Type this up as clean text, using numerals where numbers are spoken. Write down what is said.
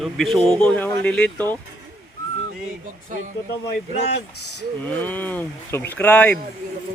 Bisugo niya, lilit, oh. Welcome to my vlogs. Subscribe.